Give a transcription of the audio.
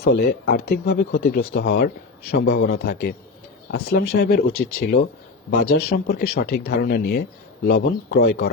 ফলে আর্থিকভাবে ক্ষতিগ্রস্ত হওয়ার সম্ভাবনা থাকে। আসলাম সাহেবের উচিত ছিল বাজার সম্পর্কে সঠিক ধারণা নিয়ে লবণ ক্রয় করা।